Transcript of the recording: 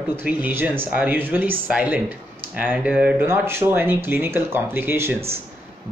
To 3 lesions are usually silent and do not show any clinical complications.